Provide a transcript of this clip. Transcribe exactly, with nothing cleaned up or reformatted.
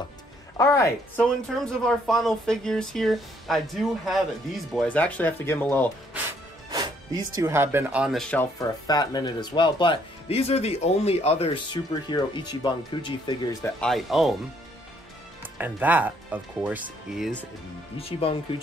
All right, so in terms of our final figures here, I do have these boys. I actually have to give them a little... These two have been on the shelf for a fat minute as well, but these are the only other superhero Ichiban Kuji figures that I own. And that, of course, is the Ichiban Kuji.